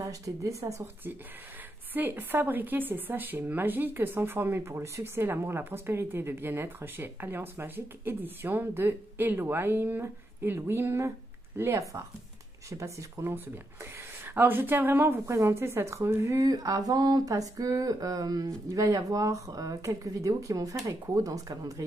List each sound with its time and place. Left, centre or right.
0.0 s speech: right
2.0 s speech: right
14.2 s speech: right
16.4 s a sound: right